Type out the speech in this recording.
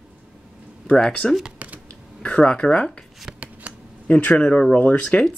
Braxton, Krokorok, Intrenador Roller Skates.